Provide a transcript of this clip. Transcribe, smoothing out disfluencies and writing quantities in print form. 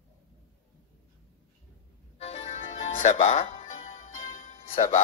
7 7.